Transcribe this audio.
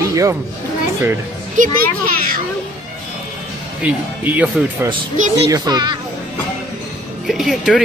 Eat your food. Give me cow. Eat your food first. Give me Eat your food. Cow. Eat it dirty.